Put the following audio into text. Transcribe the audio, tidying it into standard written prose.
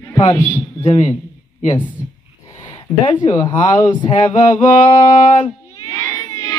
फर्श, जमीन। Yes. Does your house have a wall? Yes.